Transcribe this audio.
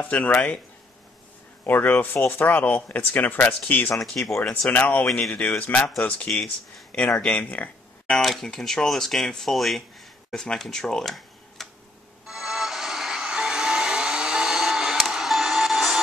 Left and right, or go full throttle, it's going to press keys on the keyboard. And so now all we need to do is map those keys in our game here. Now I can control this game fully with my controller.